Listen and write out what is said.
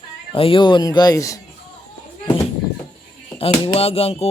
Ayun guys. Ang hiwagang ko.